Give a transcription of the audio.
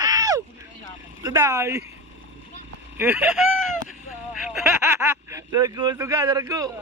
Sudah. Darago, suga, darago.